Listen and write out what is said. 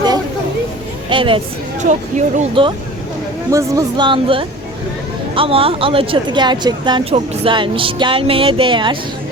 Evet, çok yoruldu. Mızmızlandı. Ama Alaçatı gerçekten çok güzelmiş. Gelmeye değer.